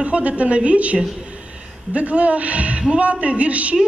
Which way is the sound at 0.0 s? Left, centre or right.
Right.